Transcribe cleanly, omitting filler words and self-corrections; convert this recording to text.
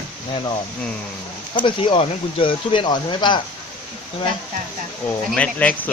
แน่นอน อืม ถ้าเป็นสีอ่อนนั่นคุณเจอทุเรียนอ่อนใช่ไหมป้าใช่ไหม จ้ะจ้ะ โอ้เม็ดเล็ก